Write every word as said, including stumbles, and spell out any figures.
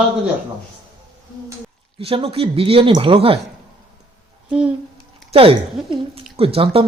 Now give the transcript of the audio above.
তাড়াতাড়ি আসলাম। কিষাণু কি বিরিয়ানি ভালো খায়? তাই? কই জানতাম।